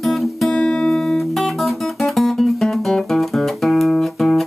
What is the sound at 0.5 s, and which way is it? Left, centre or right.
Music, centre.